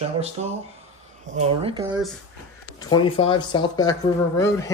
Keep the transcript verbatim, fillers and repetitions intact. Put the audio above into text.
Shower stall. All right, guys, twenty-five South Back River Road.